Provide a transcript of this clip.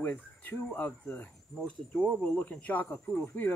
With two of the most adorable looking chocolate poodles we've